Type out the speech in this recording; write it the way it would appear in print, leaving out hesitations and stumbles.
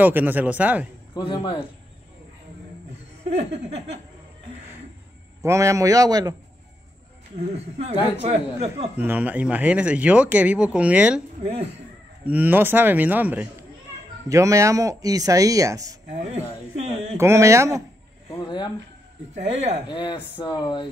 Que no se lo sabe. ¿Cómo se llama él? ¿Cómo me llamo yo, abuelo? Cancho. No, imagínese, yo que vivo con él, no sabe mi nombre. Yo me llamo Isaías. ¿Cómo me llamo? ¿Cómo se llama? Isaías. Eso.